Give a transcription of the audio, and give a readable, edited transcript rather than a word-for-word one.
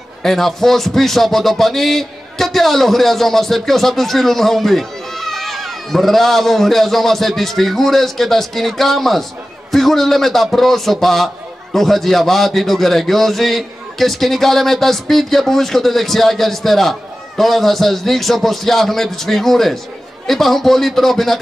Ένα φως πίσω από το πανί και τι άλλο χρειαζόμαστε; Ποιος από τους φίλους μου θα μου πει; Μπράβο, χρειαζόμαστε τις φιγούρες και τα σκηνικά μας. Φιγούρες λέμε τα πρόσωπα, τον Χατζηδιαβάτη, τον Καραγκιόζη, και σκηνικά λέμε τα σπίτια που βρίσκονται δεξιά και αριστερά. Τώρα θα σας δείξω πώς φτιάχνουμε τις φιγούρες. Υπάρχουν πολλοί τρόποι να